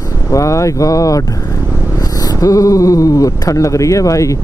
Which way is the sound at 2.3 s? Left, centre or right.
Left.